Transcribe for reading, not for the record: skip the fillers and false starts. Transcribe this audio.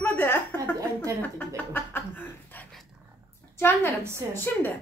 Hadi. Hadi internete gidelim. Canlarım, şimdi.